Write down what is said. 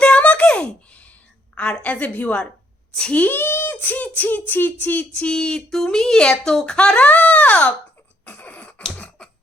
আমাকে। আর as a viewer, ছি ছি ছি ছি ছি ছি, তুমি এত খারাপ।